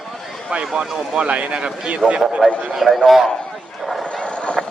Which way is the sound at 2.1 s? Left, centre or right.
Right.